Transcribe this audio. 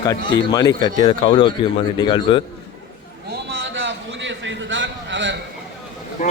கட்டி மணி கட்டி அதை கௌரவிக்கும் அந்த நிகழ்வு. கோமாதா பூஜை செய்துதான் அவர்.